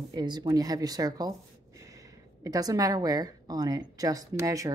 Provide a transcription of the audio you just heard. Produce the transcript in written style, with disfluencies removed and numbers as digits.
Is when you have your circle, it doesn't matter where on it, just measure.